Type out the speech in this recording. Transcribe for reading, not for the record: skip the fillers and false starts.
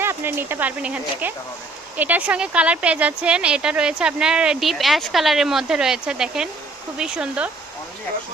আপনারা নিতে পারবেন এখান থেকে। এটার সঙ্গে কালার পেয়ে যাচ্ছেন। এটা রয়েছে আপনার ডিপ অ্যাশ কালারের মধ্যে রয়েছে, দেখেন খুবই সুন্দর। অনলি 100।